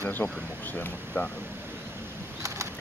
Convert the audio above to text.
Sopimuksia, mutta.